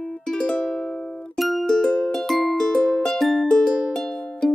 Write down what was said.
(no speech)